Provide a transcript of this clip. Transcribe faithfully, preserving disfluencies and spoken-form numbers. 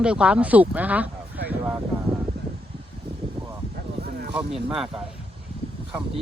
ด้วยความสุขนะคะ ครับแต่ว่าก็ พวกที่เพิ่นคอมเมนต์มากก็ คำติ